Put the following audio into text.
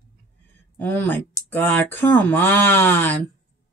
Oh my God, come on.